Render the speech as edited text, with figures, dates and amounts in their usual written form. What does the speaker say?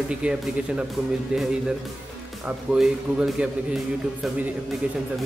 के एप्लीकेशन आपको मिलते हैं। इधर आपको एक गूगल के एप्लीकेशन, यूट्यूब, सभी एप्लीकेशन सभी।